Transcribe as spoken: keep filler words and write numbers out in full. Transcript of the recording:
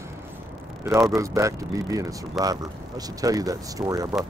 It all goes back to me being a survivor. I should tell you that story. I brought